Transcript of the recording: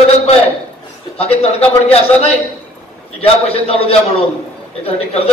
प्रकल्प आहे. हा काही तडकाफडकी असा नाही की घ्या पैसे चालू द्या म्हणून, याच्यासाठी कर्ज.